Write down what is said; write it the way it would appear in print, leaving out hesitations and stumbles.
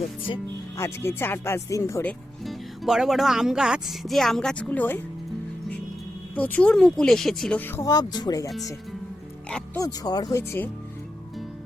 হচ্ছে আজকে 4-5 দিন ধরে। বড় বড় আম গাছ, যে আম গাছগুলোয় প্রচুর মুকুল এসেছিল, সব ঝরে গেছে। এত ঝড় হয়েছে।